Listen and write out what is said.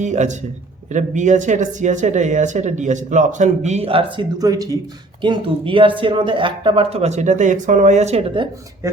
আছে, এটা বি আছে, এটা সি আছে, এটা এ আছে, এটা ডি আছে। তাহলে option B R C দুটোই ঠিক, কিন্তু বি আর সি এর মধ্যে একটা পার্থক্য আছে, এটাতে এক্স সমান ওয়াই আছে, এটাতে।